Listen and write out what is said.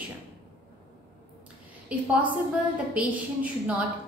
If possible, the patient should not